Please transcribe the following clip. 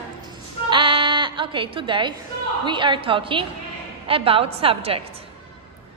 Okay, today we are talking about subject.